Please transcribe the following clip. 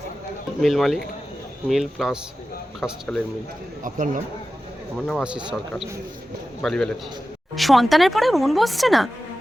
মিল মালিক, মিল plus খাস চালের মিল। আপনার নাম? আমার নাম আশিস সরকার, বালিবেলাতি। সন্তানের পরে মন বসছে না।